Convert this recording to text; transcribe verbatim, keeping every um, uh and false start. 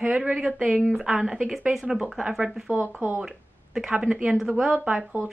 Heard really good things, and I think it's based on a book that I've read before called The Cabin at the End of the World by Paul.